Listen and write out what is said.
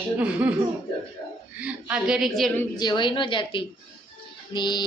આ ઘરે જે વહી ન જાતી ની.